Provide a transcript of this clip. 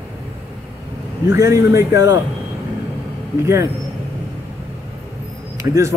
You can't even make that up. You can't. This.